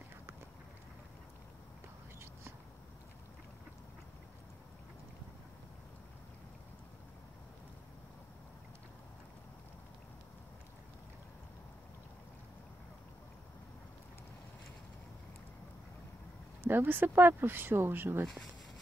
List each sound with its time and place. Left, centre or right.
16.6 s speech: right